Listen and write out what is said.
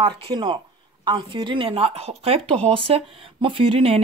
Arkino aan fiirinaynaa qaybta hoose, ma fiirinayna.